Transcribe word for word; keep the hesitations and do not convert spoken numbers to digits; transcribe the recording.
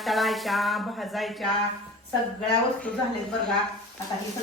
तळायच्या, भाजायच्या सगळ्या वस्तू झाल्यात बरं का. आता ही.